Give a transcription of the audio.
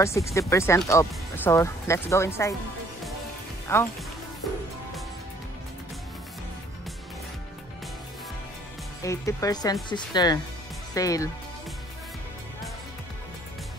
60% off. So, let's go inside. Oh. 80% sister sale.